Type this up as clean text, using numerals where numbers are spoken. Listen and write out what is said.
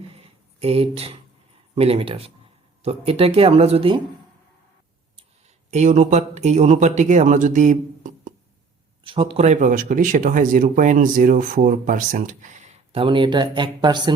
8 millimetre. তো এটাকে আমরা যদি এই অনুপাতটিকে আমরা যদি শতকরায় প্রকাশ করি, সেটা হয় 0.04%। তার মানে এটা 1%